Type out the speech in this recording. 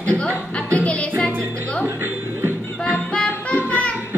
எடுத்துக்கோ, அப்படியே லேசாக எடுத்துக்கோ. பா பா பா.